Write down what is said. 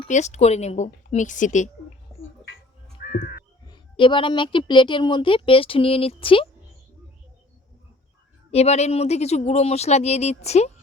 Paste করে নেব মিক্সিতে। এবার আমি একটি প্লেটের মধ্যে পেস্ট নিয়ে নিচ্ছি। এবার এর মধ্যে কিছু গুঁড়ো মশলা দিয়ে দিচ্ছি।